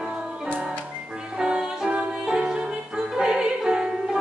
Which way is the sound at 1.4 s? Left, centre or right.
Centre.